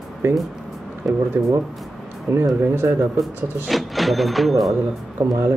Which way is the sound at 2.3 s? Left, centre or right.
Right.